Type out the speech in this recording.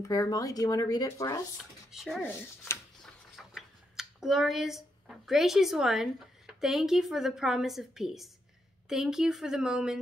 Prayer. Molly, do you want to read it for us? Sure. Glorious, gracious one, thank you for the promise of peace. Thank you for the moments.